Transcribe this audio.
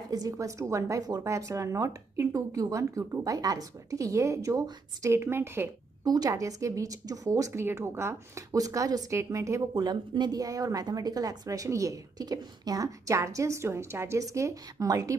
F is equals to 1/4 pi epsilon naught into Q1 Q2 by r square, ठीक है। ये जो statement है टू चार्जेस के बीच जो फोर्स क्रिएट होगा उसका जो स्टेटमेंट है वो कूलम्ब ने दिया है और मैथमेटिकल एक्सप्रेशन ये है, ठीक है। यहाँ चार्जेस जो है, चार्जेस के मल्टी